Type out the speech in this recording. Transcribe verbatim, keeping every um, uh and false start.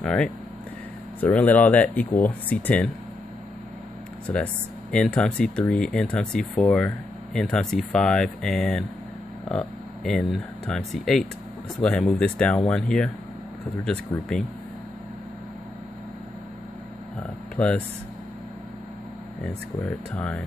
All right, so we're gonna let all that equal C ten. So that's n times C three, n times C four, n times C five, and uh, n times C eight. Let's go ahead and move this down one here because we're just grouping. Uh, plus n squared times